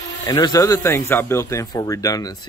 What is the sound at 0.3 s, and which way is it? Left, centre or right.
Speech, centre.